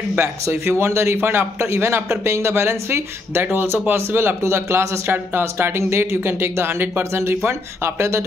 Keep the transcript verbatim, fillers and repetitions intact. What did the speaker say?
Back. So if you want the refund after even after paying the balance fee, that also possible. Up to the class start, uh, starting date you can take the hundred percent refund. After that.